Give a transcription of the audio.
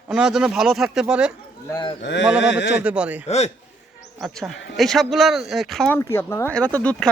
ওনারা যেন ভালো থাকতে পারে, ভালোভাবে চলতে পারে। আচ্ছা, এই সবগুলার খাওয়ান কি আপনারা? এরা তো দুধ খায়।